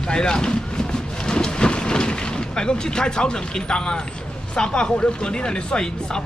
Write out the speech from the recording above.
来啦！来讲这台炒2斤重啊，300块了，过你按呢帅银300。